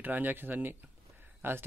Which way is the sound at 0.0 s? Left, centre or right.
Right.